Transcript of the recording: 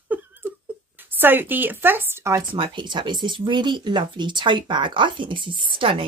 So the first item I picked up is this really lovely tote bag. I think this is stunning.